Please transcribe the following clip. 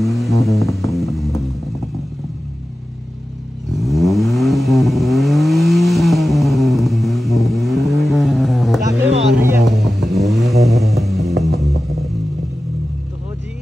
मार रही है। तो जी।